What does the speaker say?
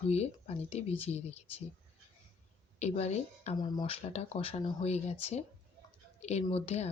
ধুয়ে পানিতে ভিজিয়ে রেখেছি। এবারে আমার মশলাটা কষানো হয়ে গেছে। এর মধ্যে।